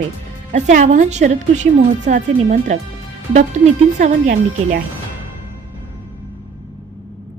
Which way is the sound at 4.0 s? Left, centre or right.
Right.